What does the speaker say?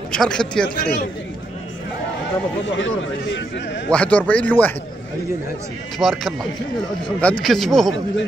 شحال خدتي هاد الخيل؟ 41 لواحد. تبارك الله. غتكسبوهم.